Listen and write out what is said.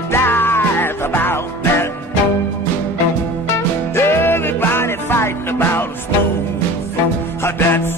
Dies about that. Everybody fighting about a spoonful of that.